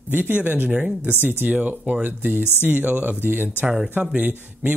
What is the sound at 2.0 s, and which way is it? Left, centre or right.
Speech, right.